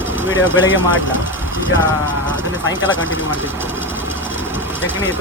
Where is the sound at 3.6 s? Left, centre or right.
Centre.